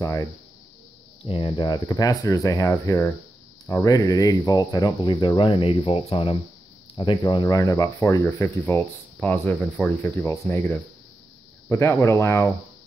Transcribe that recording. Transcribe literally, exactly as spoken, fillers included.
Side. And uh, the capacitors they have here are rated at eighty volts. I don't believe they're running eighty volts on them. I think they're only running about forty or fifty volts positive and forty, fifty volts negative. But that would allow